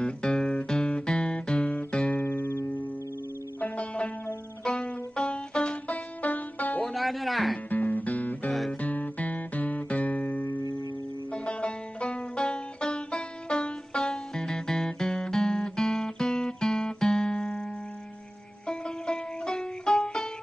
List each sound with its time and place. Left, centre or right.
0.0 s music: centre
0.7 s guitar: left
2.1 s music: left
3.6 s music: left
5.1 s music: left
5.9 s music: left
6.8 s music: centre
7.7 s music: left
8.8 s guitar: left
11.3 s banjo: left
14.0 s guitar: centre
18.7 s music: centre